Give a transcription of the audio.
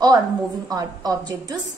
or moving object to